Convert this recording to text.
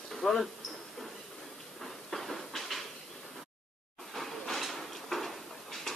Running.